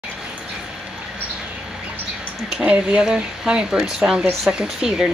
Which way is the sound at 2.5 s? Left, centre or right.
Centre.